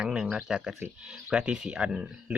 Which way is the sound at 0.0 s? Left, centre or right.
Centre.